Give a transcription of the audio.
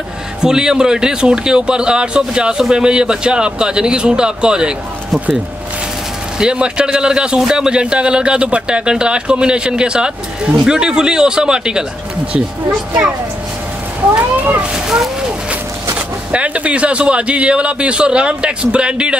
Fully embroidery suit के ऊपर 850 रुपए में ये बच्चा आपका, यानी कि सूट आपका हो जाएगा। ओके। ये मस्टर्ड कलर का सूट है, मजेंटा कलर का दुपट्टा है, कंट्रास्ट कॉम्बिनेशन के साथ, beautifully awesome article है जी। एंड पीस है सुभाष जी, ये वाला पीस तो रामटेक्स ब्रांडेड है।